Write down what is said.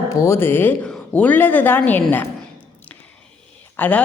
போது உள்ளதுதான் என்ன? அதாவது.